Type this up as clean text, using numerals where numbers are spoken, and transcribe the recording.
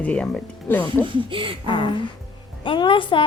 ചെയ്യാൻ പറ്റി അല്ലേ മുത്തേ? ഞങ്ങൾ.